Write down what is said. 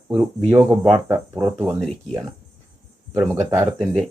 ഒരു വിയോഗ വാർത്ത പുറത്തു വന്നിരിക്കുകയാണ്. പ്രമുഖ താരത്തിന്റെ